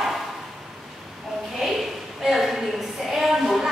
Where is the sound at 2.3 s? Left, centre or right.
Centre.